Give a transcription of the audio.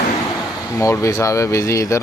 मौलवी साहब है बिजी इधर।